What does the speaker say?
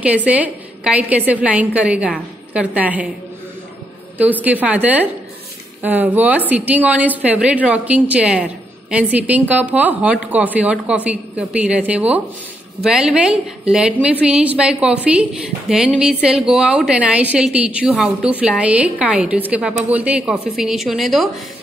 कैसे काइट कैसे फ्लाइंग करता है। तो उसके father was sitting on his favourite rocking chair and sipping cup of hot coffee. Hot coffee P रहे थे वो। Well, well, let me finish my coffee, then we shall go out and I shall teach you how to fly a kite. उसके पापा बोलते हैं coffee finish होने दो।